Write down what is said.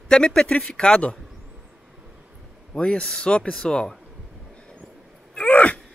Até meio petrificado, ó. Olha só, pessoal.